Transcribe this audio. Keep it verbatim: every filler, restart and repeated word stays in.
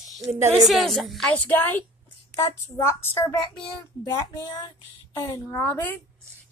Another This is Batman. Ice Guy. That's Rockstar Batman, Batman, and Robin.